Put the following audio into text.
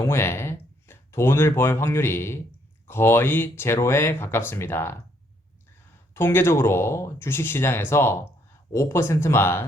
경우에 돈을 벌 확률이 거의 제로에 가깝습니다. 통계적으로 주식시장에서 5%만